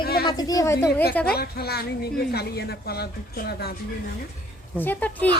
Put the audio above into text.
এগুলো মাটি দিয়ে হয়তো হয়ে যাবে। সে তো ঠিক।